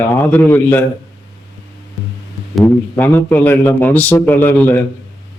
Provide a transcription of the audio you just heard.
ஆதரவு இல்லை, பணப்பலம் இல்லை, மனுஷ பலம் இல்லை.